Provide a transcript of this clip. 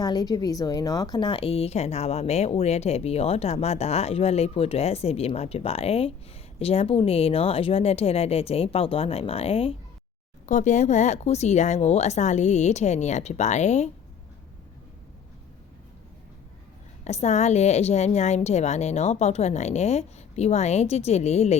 လေးဖြစ်ပြီဆိုရင်တော့ခဏအေးအေးခံထားပါမယ်။အိုးထဲထည့်ပြီးတော့ဒါမှသာအရွက်လိပ်ဖို့အတွက်အဆင်ပြေမှာဖြစ်ပါတယ်။အရန်ပူနေရင်တော့အရွက်နဲ့ထည့်လိုက်တဲ့ချိန်ပေါက်သွားနိုင်ပါတယ်။ကော်ပြဲခွက်အခုစီတိုင်းကိုအစာလေးတွေထည့်နေရဖြစ်ပါတယ်။အစာကလည်းအရန်အများကြီးမထည့်ပါနဲ့နော်ပေါက်ထွက်နိုင်တယ်။ပြီးသွားရင်ကြစ်ကြစ်လေးလိ